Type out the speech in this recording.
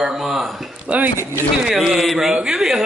Mine. Just give me a hug, bro. Give me a hug.